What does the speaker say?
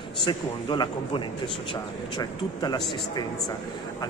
Secondo la componente sociale, cioè tutta l'assistenza al